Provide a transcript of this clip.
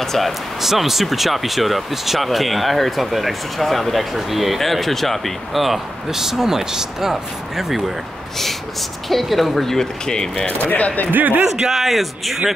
Outside. Something super choppy showed up. It's Chop King. I heard something extra chop. Sounded extra V8. Extra choppy. Oh, there's so much stuff everywhere. Just can't get over you with the cane, man. What is that thing? Dude, this guy is tripping.